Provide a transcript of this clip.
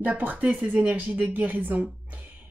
D'apporter ces énergies de guérison.